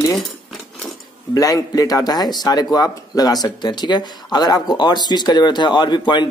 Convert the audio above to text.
लिए blank plate आता है, सारे को आप लगा सकते हैं, ठीक है। अगर आपको और स्विच का जरूरत है और भी पॉइंट।